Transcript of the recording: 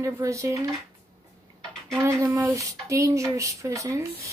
Prison, one of the most dangerous prisons.